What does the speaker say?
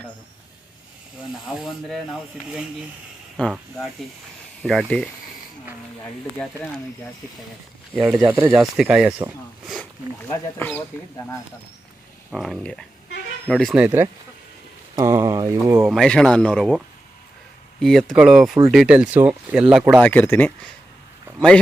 ಇವಾಗ ನಾವು ಅಂದರೆ ನಾವು ಸಿದ್ಧಗಂಗಿ, ಘಾಟಿ. ಘಾಟಿ. ಎರಡು ಜಾತ್ರೆ ನಮಗೆ ಜಾಸ್ತಿ ಕಾಯಸ್. ಎರಡು ಜಾತ್ರೆ ಜಾಸ್ತಿ ಕಾಯಸು. ಹಾಂ, ಇನ್ನು ಎಲ್ಲ ಜಾತ್ರೆಗೆ ಹೋಗ್ತೀವಿ, ದನ ಹಾಕಲ್ಲ. ಹಾಂ, ಹಂಗೆ ನೋಡಿ ಸ್ನೇಹಿತರೆ, ಇವು ಮಹೇಶಣ್ಣ ಅನ್ನೋರವು. ಈ ಎತ್ತುಗಳು ಫುಲ್ ಡೀಟೇಲ್ಸು ಎಲ್ಲ ಕೂಡ ಹಾಕಿರ್ತೀನಿ. ಮಹೇಶ್.